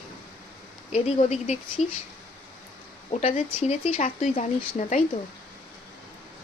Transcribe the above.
এদিক ওদিক দেখছিস, ওটা যে ছিঁড়েছিস আর তুই জানিস না, তাই তো?